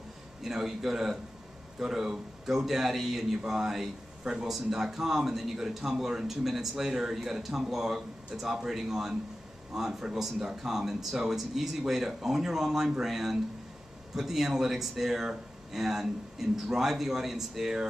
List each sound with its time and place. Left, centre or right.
0.4 s speech: centre
4.5 s speech: centre